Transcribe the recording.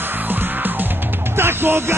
Takvoga.